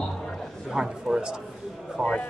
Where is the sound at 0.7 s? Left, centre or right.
Centre.